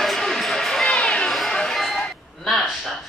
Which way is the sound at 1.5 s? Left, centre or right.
Centre.